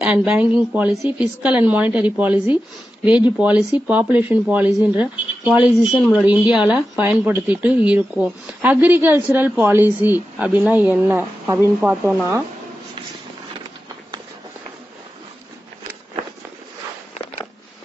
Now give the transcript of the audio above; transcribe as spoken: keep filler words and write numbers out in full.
And banking policy, fiscal and monetary policy, wage policy, population பாலிசின்ற பாலிசிஸை நம்மளோட இந்தியாவில் பயன்படுத்திட்டு இருக்கோம். அக்ரிகல்ச்சரல் பாலிசி அப்படின்னா என்ன அப்படின்னு பார்த்தோம்னா,